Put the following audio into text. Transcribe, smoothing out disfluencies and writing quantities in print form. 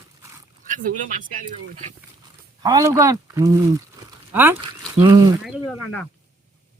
खावा लवकर. हा.